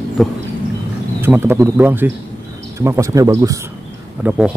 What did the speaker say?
Tuh, cuma tempat duduk doang sih. Cuma konsepnya bagus. Ada pohon.